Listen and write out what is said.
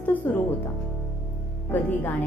सुरू होता. कधी गाण्या.